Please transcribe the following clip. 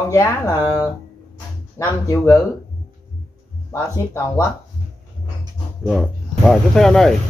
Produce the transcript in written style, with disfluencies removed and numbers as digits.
Giá là 5,5 triệu, bao ship toàn quốc. Rồi, tiếp theo đây.